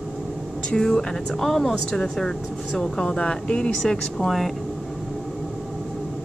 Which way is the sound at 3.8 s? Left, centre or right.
Centre.